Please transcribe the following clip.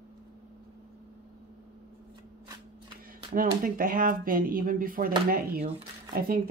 And I don't think they have been even before they met you. I think